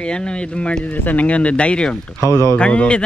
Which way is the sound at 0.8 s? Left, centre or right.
Left.